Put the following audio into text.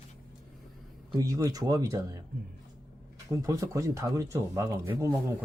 그럼 이거의 조합이잖아요. 그럼 벌써 거진 다 그랬죠. 마감, 외부 마감.